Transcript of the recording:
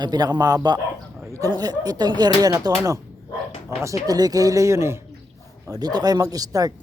Ay pinakamahaba. Oh, itong area na to ano. Oh, kasi tilikili yun eh. Oh, dito kayo mag-start.